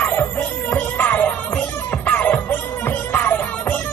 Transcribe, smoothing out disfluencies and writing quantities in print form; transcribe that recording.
We.